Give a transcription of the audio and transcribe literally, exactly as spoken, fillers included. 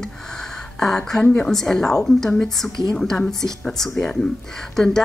äh, können wir uns erlauben, damit zu gehen und damit sichtbar zu werden. Denn